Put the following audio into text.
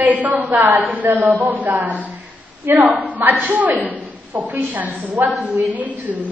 Faith of God, in the love of God. Maturing for Christians, what do we need to?